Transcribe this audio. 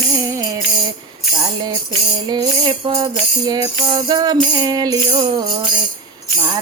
રે, વાલે પેલે પગથિયે પગ મેલ્યો રે.